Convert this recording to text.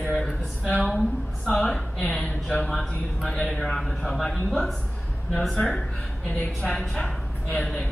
At Lucasfilm saw it, and Joe Monti, who's my editor on the Trail Lightning books, knows her, and they chat and chat, and they